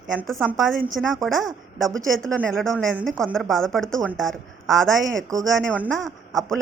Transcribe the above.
ఎంత సంపాదించినా కూడా డబ్బు చేతిలో నిలవడం లేదని కొందరు బాధపడుతూ ఉంటారు. ఆదాయం ఎక్కువగానే ఉన్నా అప్పులు.